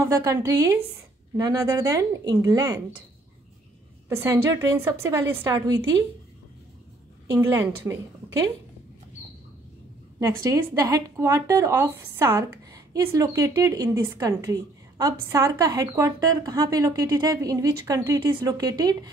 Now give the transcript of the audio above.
Of the country is none other than England. Passenger train सबसे पहले start हुई थी इंग्लैंड में। Okay, next is the headquarter of SAARC is located in this country. अब SAARC का headquarter कहाँ पे लोकेटेड है? In which country it is located?